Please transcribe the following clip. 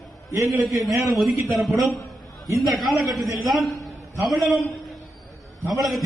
எங்களுக்கு நேரம் ஒதுக்கி தரப்படும். இந்த காலகட்டத்தில் தான் தமிழகத்தில்.